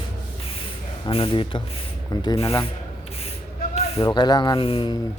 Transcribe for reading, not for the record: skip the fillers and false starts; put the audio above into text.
Ano dito, kunti na lang. Pero kailangan.